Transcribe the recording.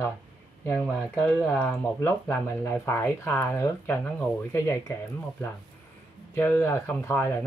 Rồi, nhưng mà cứ một lúc là mình lại phải thoa nước cho nó nguội cái dây kẽm một lần, chứ không thôi là.